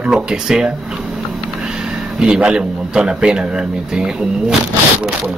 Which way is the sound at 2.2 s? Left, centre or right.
Centre.